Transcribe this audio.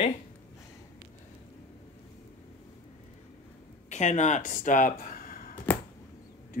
Cannot stop.